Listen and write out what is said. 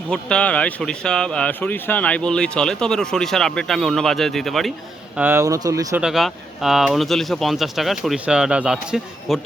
ভুট্টা, রাই, সরিষা, সরিষা নাই বললেই চলে, তবে সরিষার আপডেটটা আমি অন্য বাজারে দিতে পারি। 3900 টাকা, 3950 টাকা সরিষাটা যাচ্ছে। ভুট্টা।